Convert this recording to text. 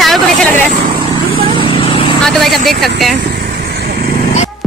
को कैसे लग रहा है? हाँ तो गाइस आप देख सकते हैं।